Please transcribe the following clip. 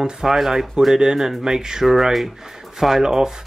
File, I put it in and make sure I file off.